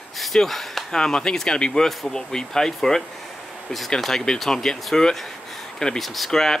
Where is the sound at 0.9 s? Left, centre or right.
Centre.